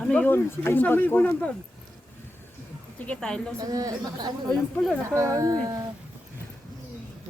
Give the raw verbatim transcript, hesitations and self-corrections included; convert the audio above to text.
Ano yun? Ay, yung bag Sige, sa may ko. ng bag. Sige tayo. Ayun pala, naka ano eh.